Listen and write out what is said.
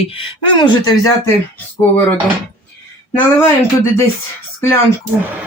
Ви можете взяти сковороду. Наливаємо туди десь склянку.